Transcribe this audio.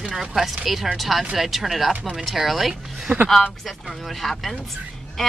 Going to request 800 times that I turn it up momentarily, because that's normally what happens.